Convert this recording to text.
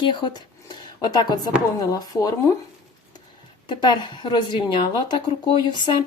Отак от заповнила форму. Тепер розрівняла так рукою все.